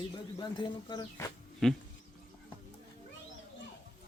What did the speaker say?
એ બાજુ બાંધે એનું કરે. હમ.